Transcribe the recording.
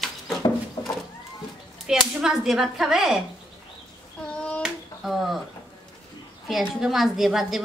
প্রিয়াংশু মাছ দিয়ে ভাত খাবে? ও, প্রিয়াংশুকে মাছ দিয়ে ভাত দেবো।